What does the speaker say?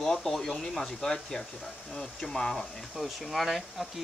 无法度用，你嘛是阁爱拆起来，足麻烦的。好，先按呢，啊。